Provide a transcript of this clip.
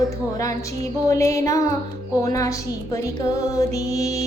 थोरांची बोलेना कोणाशी परी कधी.